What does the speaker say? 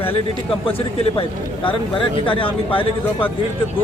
Validity compulsory केली पाहिजे, कारण बऱ्याच ठिकाणी आम्ही पाहिले की जवळपास 1.5 ते 2.